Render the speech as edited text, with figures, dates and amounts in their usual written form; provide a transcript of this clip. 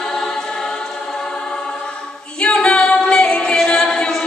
You're not making up your